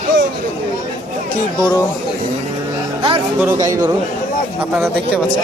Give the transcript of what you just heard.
কি বড় বড় গাই গরু আপনারা দেখতে পাচ্ছেন।